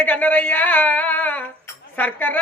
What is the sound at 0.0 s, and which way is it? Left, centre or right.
A man's voice, left.